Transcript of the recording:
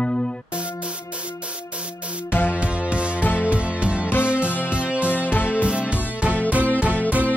(no speech)